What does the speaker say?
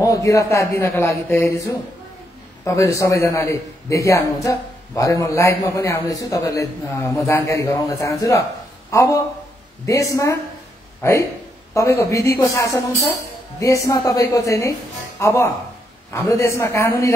म गिरफ्तार दिनका लागि तयारी छु। तपाईँहरू सबैजनाले देखिहाल्नुहुन्छ। भरे म लाइभमा पनि आउनेछु, तपाईँहरूलाई म जानकारी गराउन चाहन्छु। र अब देशमा है तपाईँको विधिको शासन हुन्छ। देशमा तपाईँको चाहिँ नि अब हाम्रो देशमा कानुनी।